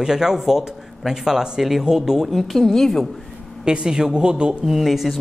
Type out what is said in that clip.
Já já eu volto pra gente falar se ele rodou, em que nível esse jogo rodou nesse.